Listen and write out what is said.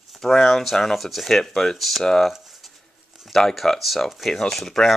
Browns. I don't know if it's a hit, but it's die cut. So Peyton Hillis for the Browns.